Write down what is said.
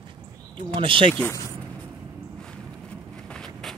You want to shake it.